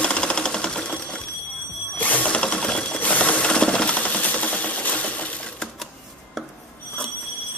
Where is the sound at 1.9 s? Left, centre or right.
Left.